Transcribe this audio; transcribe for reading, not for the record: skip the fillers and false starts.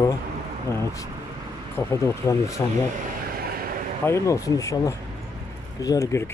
Evet. Kafede oturan insanlar. Hayırlı olsun inşallah. Güzel.